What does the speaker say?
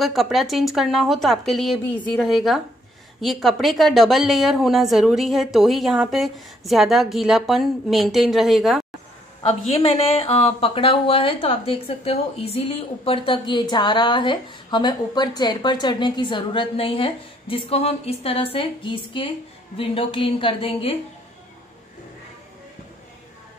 अगर कपड़ा चेंज करना हो तो आपके लिए भी इजी रहेगा। ये कपड़े का डबल लेयर होना ज़रूरी है, तो ही यहाँ पे ज़्यादा गीलापन मेंटेन रहेगा। अब ये मैंने पकड़ा हुआ है तो आप देख सकते हो इजीली ऊपर तक ये जा रहा है। हमें ऊपर चेयर पर चढ़ने की ज़रूरत नहीं है, जिसको हम इस तरह से घीस के विंडो क्लीन कर देंगे।